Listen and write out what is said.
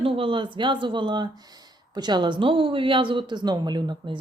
Зв'язувала, почала знову вив'язувати, знову малюнок не